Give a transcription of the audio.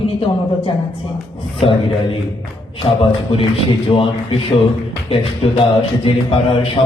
বিনীত অনুরোধ জানাচ্ছি। সাগির আলী, শাহবাজপুরের সেই জোয়ান কৃষক, কেষ্ট দাস জেলেপাড়ার।